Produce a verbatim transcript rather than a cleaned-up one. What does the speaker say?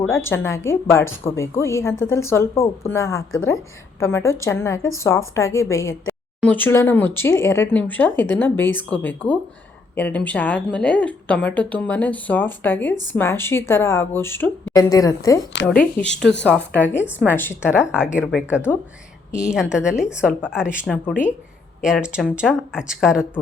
ಕೂಡ ಚೆನ್ನಾಗಿ ಬಾಡಿಸ್ಕೋಬೇಕು. ಈ ಹಂತದಲ್ಲಿ ಸ್ವಲ್ಪ ಉಪ್ಪನ್ನ ಹಾಕಿದ್ರೆ ಟೊಮೆಟೊ ಚೆನ್ನಾಗಿ ಸಾಫ್ಟಾಗಿ ಬೇಯುತ್ತೆ. ಮುಚ್ಚಳನ ಮುಚ್ಚಿ ಎರಡು ನಿಮಿಷ ಇದನ್ನು ಬೇಯಿಸ್ಕೋಬೇಕು. ಎರಡು ನಿಮಿಷ ಆದಮೇಲೆ ಟೊಮೆಟೊ ತುಂಬಾ ಸಾಫ್ಟಾಗಿ ಸ್ಮ್ಯಾಶಿ ಥರ ಆಗೋಷ್ಟು ಬೆಂದಿರುತ್ತೆ. ನೋಡಿ, ಇಷ್ಟು ಸಾಫ್ಟಾಗಿ ಸ್ಮ್ಯಾಶಿ ಥರ ಆಗಿರಬೇಕದು. ಈ ಹಂತದಲ್ಲಿ ಸ್ವಲ್ಪ ಅರಿಶಿನ ಪುಡಿ, ಎರಡು ಚಮಚ ಅಚ್ಕಾರದ ಪುಡಿ.